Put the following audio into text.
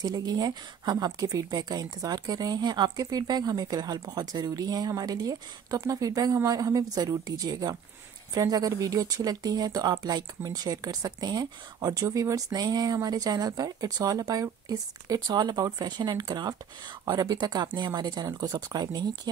लगी है। हम आपके फीडबैक का इंतज़ार कर रहे हैं। आपके फीडबैक हमें फ़िलहाल बहुत ज़रूरी है हमारे लिए, तो अपना फीडबैक हमें ज़रूर दीजिएगा। फ्रेंड्स, अगर वीडियो अच्छी लगती है तो आप like, comment, share कर सकते हैं। और जो व्यूअर्स नए हैं हमारे चैनल पर, it's all about fashion and craft, और अभी तक आपने हमारे चैनल को सब्सक्राइब नहीं किया।